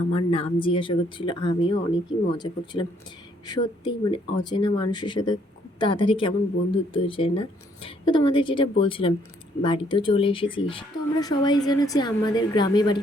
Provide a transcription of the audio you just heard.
আমার নাম জিজ্ঞাসা করছিল, আমিও অনেকই মজা করছিলাম। সত্যিই মানে অচেনা মানুষের সাথে খুব তাড়াতাড়ি কেমন বন্ধুত্ব হয়ে যায় না। তো তোমাদের যেটা বলছিলাম, বাড়িতেও চলে এসেছি। তো আমরা সবাই জানো যে আমাদের গ্রামে বাড়ি।